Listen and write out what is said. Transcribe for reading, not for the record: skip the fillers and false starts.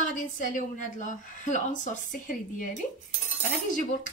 غادي نساليو من هذا العنصر السحري ديالي. غادي نجيبو.